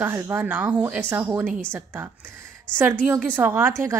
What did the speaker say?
का हलवा ना हो, ऐसा हो नहीं सकता। सर्दियों की सौगात है।